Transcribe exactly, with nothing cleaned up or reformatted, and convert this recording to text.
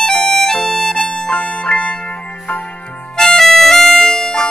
(no speech)